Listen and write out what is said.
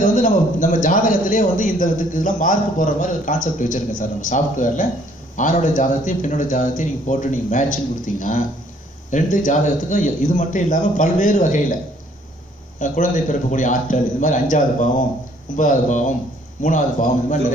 வந்து நம்ம ஜாதகத்திலே வந்து இந்த இதுக்கெல்லாம் மார்க் போடுற மாதிரி ஒரு கான்செப்ட் வச்சுருக்கேன் சார். நம்ம சாஃப்ட்வேரில் ஆணோட ஜாதகத்தையும் பெண்ணோட ஜாதகத்தையும் நீங்கள் போட்டு நீங்கள் மேட்ச்னு கொடுத்தீங்கன்னா ரெண்டு ஜாதகத்துக்கும் இது மட்டும் இல்லாமல் பல்வேறு வகையில் குழந்தை பிறக்கக்கூடிய ஆற்றல், இது மாதிரி 5வது பாவம், 9வது பாவம், 3வது பாவம், இது மாதிரி.